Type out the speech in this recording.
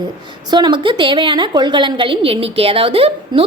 so நமக்கு தேவையான கொள்கலன்களின் எண்ணிக்கை, அதாவது